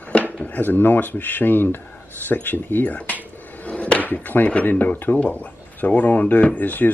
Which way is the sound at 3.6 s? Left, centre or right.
Left.